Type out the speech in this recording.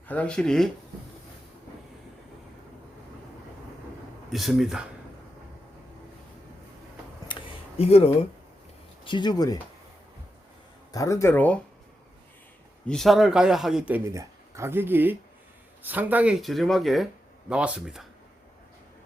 화장실이 있습니다. 이거는 지주분이 다른 데로 이사를 가야 하기 때문에 가격이 상당히 저렴하게 나왔습니다.